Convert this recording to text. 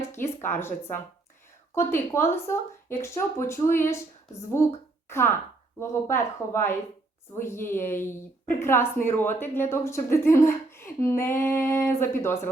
Батьки скаржаться. Коти колесо, якщо почуєш звук К. Логопед ховає свій прекрасний ротик для того, щоб дитина не запідозрила.